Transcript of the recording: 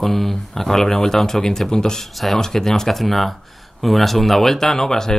Con acabar la primera vuelta con solo 15 puntos, sabíamos que teníamos que hacer una muy buena segunda vuelta, ¿no? Para salir.